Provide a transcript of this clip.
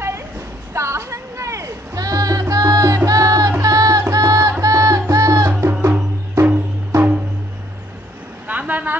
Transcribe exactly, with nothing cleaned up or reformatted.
காகங்கள். நான் தான்.